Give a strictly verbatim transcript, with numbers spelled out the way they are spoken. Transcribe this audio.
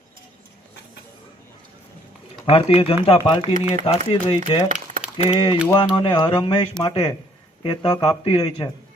ભારતીય જનતા પાર્ટીની એ તાસીર રહી છે કે યુવાનોને હરહંમેશ માટે એ તક આપતી રહી છે.